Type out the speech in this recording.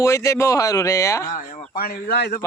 હોય તે બહુ સારું રે. હા, એમાં પાણી જાય.